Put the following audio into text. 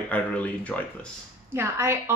I really enjoyed this. Yeah, I